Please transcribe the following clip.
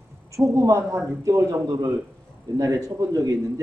초구만 한 6개월 정도를 옛날에 쳐본 적이 있는데.